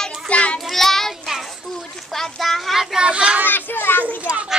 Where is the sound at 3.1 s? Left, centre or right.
Right.